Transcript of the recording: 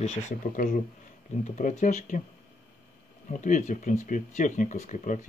Сейчас я покажу лента протяжки. Вот видите, в принципе, техниковской практически.